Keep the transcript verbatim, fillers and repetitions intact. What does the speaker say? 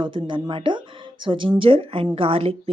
అవుతుందన్నమాట. So ginger and garlic.